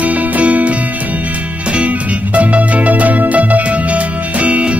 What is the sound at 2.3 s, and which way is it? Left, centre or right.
Music, right.